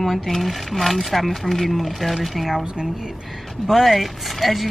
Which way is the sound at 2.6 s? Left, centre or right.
Right.